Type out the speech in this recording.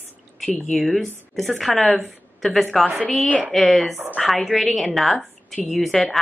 To use. This is kind of, the viscosity is hydrating enough to use it.